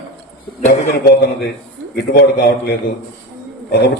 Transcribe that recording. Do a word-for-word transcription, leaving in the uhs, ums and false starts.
దెబ్బతినిపోతున్నది, గిట్టుబాటు కావట్లేదు. ఒకప్పుడు.